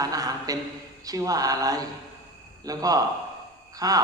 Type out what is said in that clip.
านอาหารเป็นชื่อว่าอะไร แล้วก็ ข้าว